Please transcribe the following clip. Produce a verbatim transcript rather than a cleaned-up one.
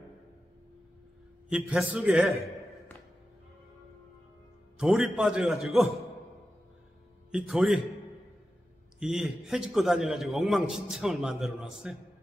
이 뱃속에 돌이 빠져가지고 이 돌이 이 헤집고 다녀가지고 엉망진창을 만들어 놨어요.